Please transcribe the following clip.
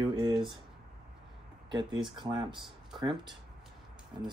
Is get these clamps crimped and the